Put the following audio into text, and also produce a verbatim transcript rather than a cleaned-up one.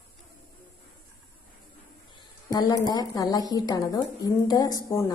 நல்லெண்ணெய் நல்லா ஹீட் ஆனதும் இந்த ஸ்பூன்.